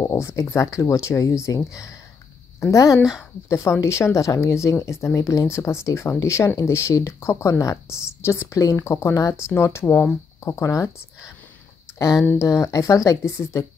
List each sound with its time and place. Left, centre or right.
0.0 s a sound: left
0.4 s speech: left
3.0 s speech: centre
3.4 s speech: left
10.4 s speech: left
12.4 s speech: left
13.2 s speech: left